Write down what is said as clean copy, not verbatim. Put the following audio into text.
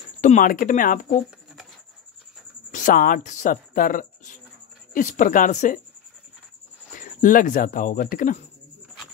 तो मार्केट में आपको 60-70 इस प्रकार से लग जाता होगा, ठीक है ना।